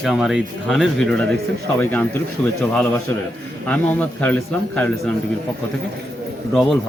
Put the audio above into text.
আমার এই ধানের ভিডিওটা দেখছেন সবাইকে আন্তরিক শুভেচ্ছা ও ভালোবাসা রইল। আমি মোহাম্মদ খায়রুল ইসলাম, খায়রুল ইসলাম টিভির পক্ষ থেকে ডবল।